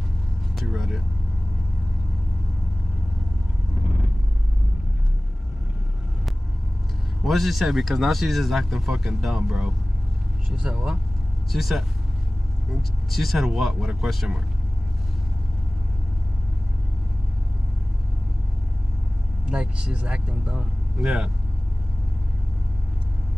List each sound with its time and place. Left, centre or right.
0.7 s speech: centre
7.2 s speech: centre
13.1 s speech: centre
19.5 s speech: centre